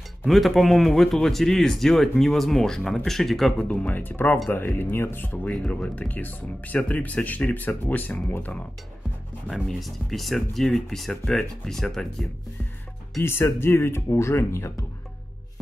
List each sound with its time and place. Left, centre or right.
0.2 s speech: centre
3.6 s speech: centre
5.5 s speech: centre
9.5 s speech: centre
13.2 s speech: left